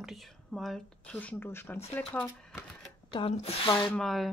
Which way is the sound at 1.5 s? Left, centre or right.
Left.